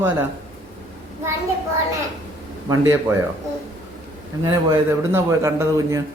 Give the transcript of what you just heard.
പോലാ? വണ്ടി പോണേ. വണ്ടിയെ പോയോ? എങ്ങനെ പോയത്? എവിടുന്നാ പോയി കണ്ടത് കുഞ്ഞ്?